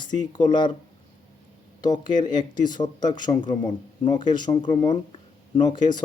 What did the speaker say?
Versicolor ত্বকের একটি ছত্রাক সংক্রমণ। নখের সংক্রমণ, নখে।